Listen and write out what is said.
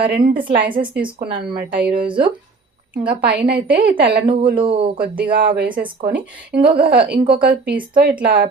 2 slices తీసుకున్నాను అనమాట ఈరోజు. ఇంకా పైన అయితే తెల్ల నువ్వులు కొద్దిగా వేసేసుకొని ఇంకొక పీస్తో ఇట్లా.